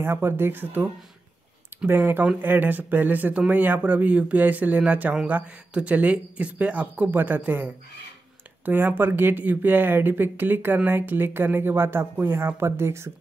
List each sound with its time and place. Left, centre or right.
0.0 s speech: right
1.9 s speech: right